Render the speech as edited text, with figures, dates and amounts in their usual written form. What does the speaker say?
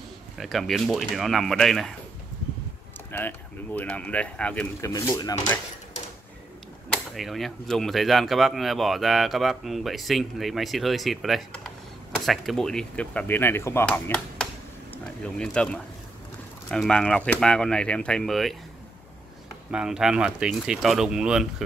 Đấy, cảm biến bụi thì nó nằm ở đây này. Đấy, cảm biến bụi nằm ở đây, cảm biến bụi nằm ở đây. Đây các bác nhé. Dùng một thời gian các bác bỏ ra, các bác vệ sinh, lấy máy xịt hơi xịt vào đây, sạch cái bụi đi. Cái cảm biến này thì không bao hỏng nhé. Đấy, dùng yên tâm ạ. Màng lọc HEPA con này thì em thay mới. Màng than hoạt tính thì to đùng luôn.